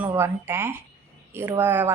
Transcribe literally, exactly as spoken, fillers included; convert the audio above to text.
வந்துட்டேன். இவர்.